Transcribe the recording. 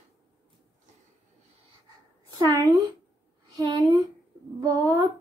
Sun, hen, boat.